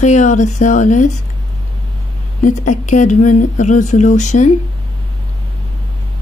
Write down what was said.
الخيار الثالث نتأكد من ال resolution.